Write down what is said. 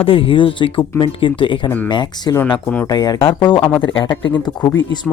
আমাদের heroes equipment কিন্তু এখানে ম্যাক্স ছিল না কোনোটাই আর। তারপরেও আমাদের অ্যাটাকটা কিন্তু খুবই স্মুথ।